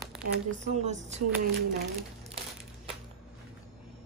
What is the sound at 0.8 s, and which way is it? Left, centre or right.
Speech, right.